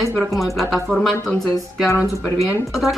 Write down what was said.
Pero como de plataforma, entonces quedaron súper bien. Otra